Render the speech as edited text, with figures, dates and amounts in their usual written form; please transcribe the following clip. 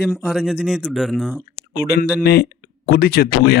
അറിഞ്ഞതിനെ തുടർന്ന് ഉടൻ തന്നെ കുതിച്ചെത്തുകയാണ്.